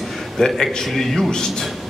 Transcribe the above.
They actually used.